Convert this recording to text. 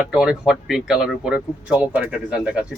একটা অনেক hot pink কালারের উপরে খুব চমৎকার একটা ডিজাইন দেখাচ্ছি।